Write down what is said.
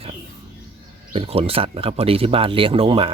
เป็นขนสัตว์นะครับ พอดีที่บ้านเลี้ยงน้องหมา